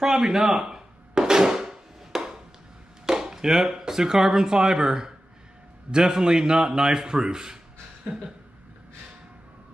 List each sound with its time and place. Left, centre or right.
0.0 s a sound: centre
3.1 s chop: centre
3.7 s a man's voice: centre